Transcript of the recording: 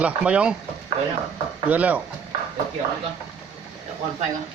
ล่ะมายัง เดือดแล้ว เดือดแล้ว เดี๋ยวเกี่ยวมันก่อนเดี๋ยวอ่อนไฟก่อน